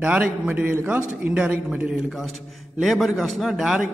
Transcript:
Direct material cost, indirect material cost. Labour காஸ்ட்னா direct.